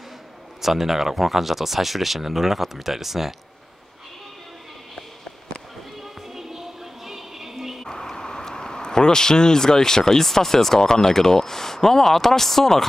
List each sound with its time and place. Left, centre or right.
0.6 s speech: centre
6.0 s music: centre
7.8 s speech: centre